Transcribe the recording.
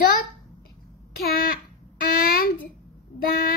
Dot and.